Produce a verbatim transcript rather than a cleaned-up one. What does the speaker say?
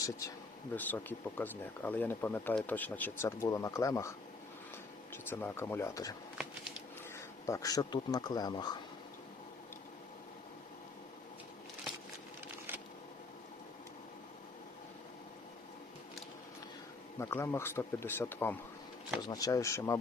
Досить високий показник, але я не пам'ятаю точно, чи це було на клемах, чи це на акумуляторі. Так, що тут на клемах? На клемах сто п'ятдесят Ом. Це означає, що, мабуть,